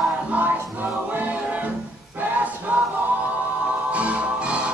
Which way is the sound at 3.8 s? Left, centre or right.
Right.